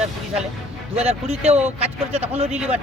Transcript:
2020 সালে, 2020-তেও কাজ করেছে, তখনও রিলিভার।